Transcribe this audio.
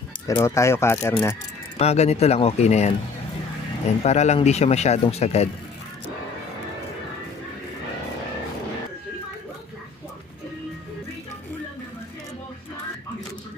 Pero tayo cutter na. Mga ganito lang, okay na yan. Ayan, para lang di siya masyadong sagad.